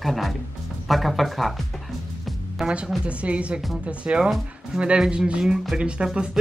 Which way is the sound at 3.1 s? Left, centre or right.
Right.